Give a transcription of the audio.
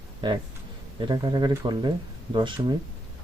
1। এটা কাটাকাটি করলে দশমিক।